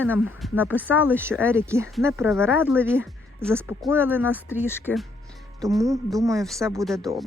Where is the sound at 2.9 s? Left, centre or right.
Centre.